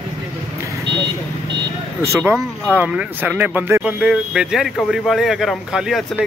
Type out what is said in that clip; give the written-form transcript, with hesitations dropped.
शुभम, हमने सर ने बंदे बंदे भेजे हैं रिकवरी वाले, अगर हम खाली हाथ चले।